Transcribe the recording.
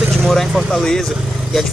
De morar em Fortaleza e a